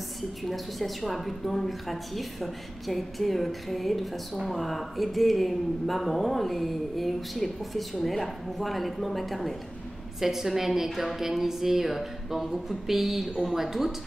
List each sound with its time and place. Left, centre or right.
0.5 s a woman's voice: centre